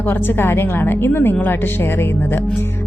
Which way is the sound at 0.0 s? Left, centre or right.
Left.